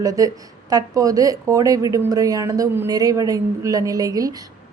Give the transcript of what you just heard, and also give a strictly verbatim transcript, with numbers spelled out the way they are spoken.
உள்ளது. தற்போது கோடை விடுமுறையானது நிறைவடைந்துள்ள நிலையில்.